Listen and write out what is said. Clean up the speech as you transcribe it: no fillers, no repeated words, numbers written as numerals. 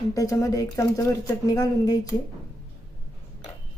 त्याच्यामध्ये एक चमचाभर चटणी घालून घ्यायची.